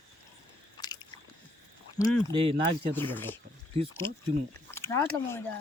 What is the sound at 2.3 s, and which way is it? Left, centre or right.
Speech, centre.